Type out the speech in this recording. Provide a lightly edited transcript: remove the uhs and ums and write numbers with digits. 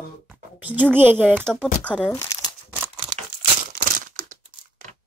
비주기의 계획 서포트 카드.